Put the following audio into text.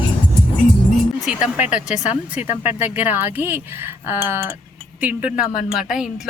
సీతంపేట వచ్చేసాం. సీతంపేట దగ్గర ఆగి తింటున్నాం అనమాట. ఇంట్లో.